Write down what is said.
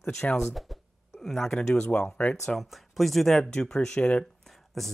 The channel's not going to do as well, right? So please do that. Do appreciate it. This is